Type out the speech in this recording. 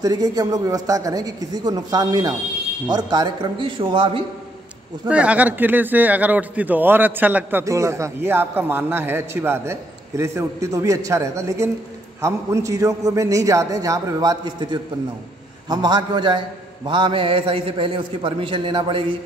तरीके की हम लोग व्यवस्था करें कि किसी को नुकसान भी ना हो और कार्यक्रम की शोभा भी उसमें। नहीं, अगर किले से अगर उठती तो और अच्छा लगता थोड़ा सा। ये आपका मानना है, अच्छी बात है, किले से उठती तो भी अच्छा रहता, लेकिन हम उन चीज़ों को में नहीं जाते हैं जहाँ पर विवाद की स्थिति उत्पन्न हो। हम वहाँ क्यों जाएं? वहाँ हमें ASI से पहले उसकी परमिशन लेना पड़ेगी।